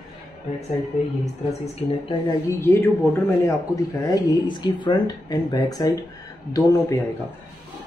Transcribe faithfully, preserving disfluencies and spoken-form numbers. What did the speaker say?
Back side पे ये इस तरह से इसकी नेक लाइन आएगी। ये जो बॉर्डर मैंने आपको दिखाया है ये इसकी front end back side दोनों पे आएगा।